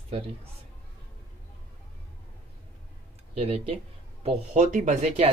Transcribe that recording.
तरीके से ये देखिए बहुत ही मज़े के।